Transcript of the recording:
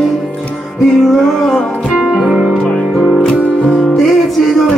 Be wrong. This is